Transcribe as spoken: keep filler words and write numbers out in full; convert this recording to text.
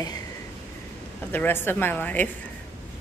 Of the rest of my life.